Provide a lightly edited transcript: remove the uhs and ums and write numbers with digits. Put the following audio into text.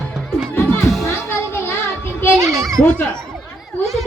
ಮಾಮ, ಹಂಗಲ್ಲದಿಲ್ಲ, ಆಡ್ತೀನಿ ಕೇಳಿಲ್ಲ. ಪೂಚ. ಕೂಚ.